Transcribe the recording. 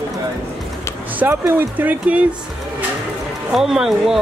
Shopping with three kids? Oh my word.